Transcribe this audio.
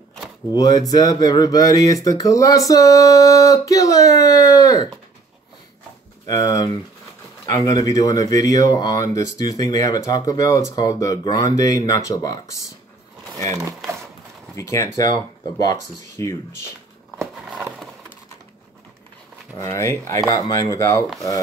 What's up, everybody? It's the Colossal Killer! I'm going to be doing a video on this new thing they have at Taco Bell. It's called the Grande Nacho Box. And if you can't tell, the box is huge. Alright, I got mine without